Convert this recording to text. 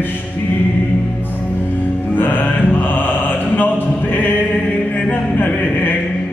Streets. There had not been in a merry.